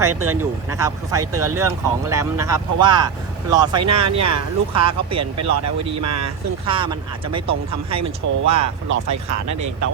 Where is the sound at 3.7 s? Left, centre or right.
Right.